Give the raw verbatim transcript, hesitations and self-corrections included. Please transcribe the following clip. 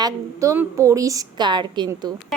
একদম পরিষ্কার কিন্তু।